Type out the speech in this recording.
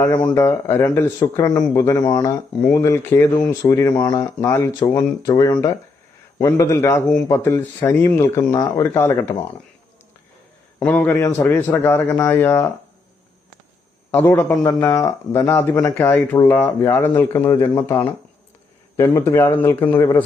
വ്യാഴമുണ്ട്, 2-ൽ ശുക്രനും ബുധനുമാണ്, 3-ൽ കേതുവും സൂര്യനുമാണ്, 4-ൽ ചൊവ്വയുണ്ട്, 9-ൽ രാഹുവും 10-ൽ ശനിയും നിൽക്കുന്ന ഒരു കാലഘട്ടമാണ്. അപ്പോൾ നമുക്കറിയാം, സർവേശ്വരകാരകനായ അതോടൊപ്പം തന്നെ ധനാധിപനൊക്കെ ആയിട്ടുള്ള വ്യാഴം നിൽക്കുന്നത് ജന്മത്താണ്. ജന്മത്ത് വ്യാഴം നിൽക്കുന്നത് ഇവരെ